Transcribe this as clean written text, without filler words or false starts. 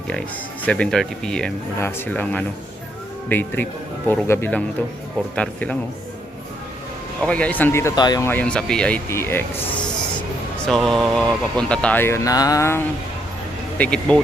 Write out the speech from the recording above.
Guys, 7:30 PM. Wala silang ano, day trip. Puro gabi lang to. 4:30 lang oh. Okay guys, nandito tayo ngayon sa PITX. So, papunta tayo ng ticket booth.